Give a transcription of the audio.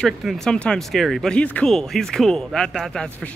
Strict and sometimes scary, but he's cool. He's cool. That's for sure.